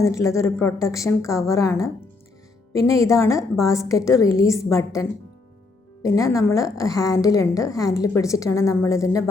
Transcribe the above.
വന്നിട്ടുള്ളത് ഒരു പ്രൊട്ടക്ഷൻ കവറാണ്. പിന്നെ ഇതാണ് basket release button. പിന്നെ നമ്മൾ ഹാൻഡിലുണ്ട്. ഹാൻഡിൽ പിടിച്ചിട്ടാണ് നമ്മളിതിന്റെ.